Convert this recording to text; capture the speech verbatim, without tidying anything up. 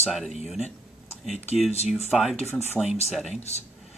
Side of the unit. It gives you five different flame settings.